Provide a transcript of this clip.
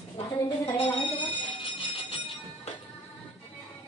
भाषण से करेगा।